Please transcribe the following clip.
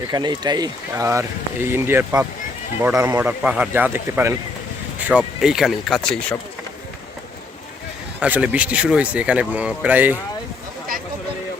এখানে এটাই। আর এই ইন্ডিয়ার বর্ডার মর্ডার পাহাড় যা দেখতে পারেন সব এইখানেই কাছেই সব। আসলে বৃষ্টি শুরু হয়েছে এখানে প্রায়।